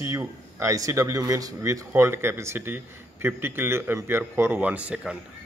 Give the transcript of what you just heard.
ICW means withhold capacity 50 kiloampere for 1 second.